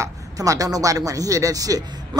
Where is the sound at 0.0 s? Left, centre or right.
Right.